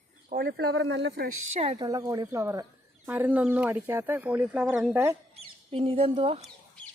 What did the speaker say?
Cauliflower നല്ല fresh ആയിട്ടുള്ള cauliflower, മരുന്നൊന്നും അടിക്കാത്ത കോളിഫ്ലവർ ഉണ്ട്. പിന്നെ ഇതെന്തുവാ?